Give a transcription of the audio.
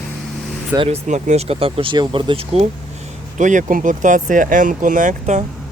Сервісна книжка також є в бардачку. То є комплектація N-Connecta.